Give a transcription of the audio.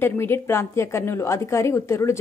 Intermediate ప్రాంతీయ కర్నూలు అధికారి ఉత్తర్వులు.